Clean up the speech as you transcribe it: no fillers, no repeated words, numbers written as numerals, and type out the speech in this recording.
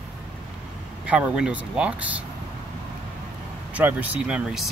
Power windows and locks, driver's seat memory.